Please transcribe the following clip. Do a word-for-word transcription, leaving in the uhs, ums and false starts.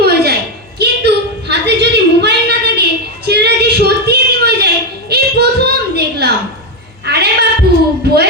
হয়ে যায়, কিন্তু হাতে যদি মোবাইল না থাকে ছেলেরা যে সত্যি এতিম হয়ে যায়, এই প্রথম দেখলাম। আরে বাপু, বইয়ের।